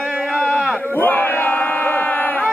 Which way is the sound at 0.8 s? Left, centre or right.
Left.